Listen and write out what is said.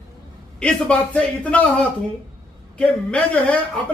इस बात से इतना आहत हूं कि मैं जो है अपने।